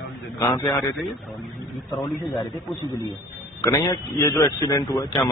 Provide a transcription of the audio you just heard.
कहाँ से आ रहे थे ये? तरौली से जा रहे थे कोचिंग के लिए। कन्हैया, ये जो एक्सीडेंट हुआ क्या?